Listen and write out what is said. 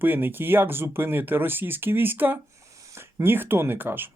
І як зупинити російські війська, ніхто не каже.